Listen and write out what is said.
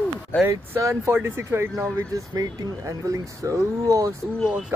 It's 7:46 right now. We're just meeting and feeling so awesome.